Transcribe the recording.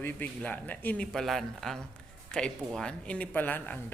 Mabibigla na ini palan ang kaipuhan, ini palan ang